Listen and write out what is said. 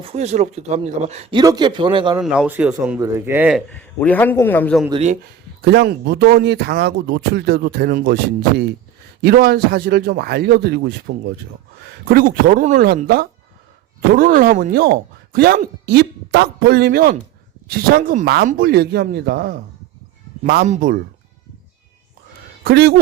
후회스럽기도 합니다만 이렇게 변해가는 라오스 여성들에게 우리 한국 남성들이 그냥 무던히 당하고 노출돼도 되는 것인지 이러한 사실을 좀 알려드리고 싶은 거죠. 그리고 결혼을 한다? 결혼을 하면요, 그냥 입 딱 벌리면 지참금 10,000불 얘기합니다. 10,000불. 그리고